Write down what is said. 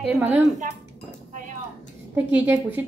Em mà nó thế kia chơi của.